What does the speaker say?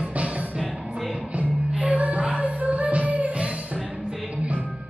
Step, tick, and rock, and step, tick.